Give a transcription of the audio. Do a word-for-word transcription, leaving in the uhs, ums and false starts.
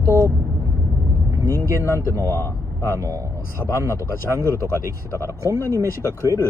と人間なんてのは、あの、サバンナとかジャングルとかで生きてたから、こんなに飯が食える。